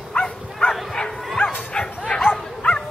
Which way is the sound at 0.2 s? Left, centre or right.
Left.